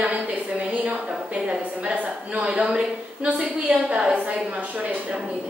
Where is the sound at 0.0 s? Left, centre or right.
Right.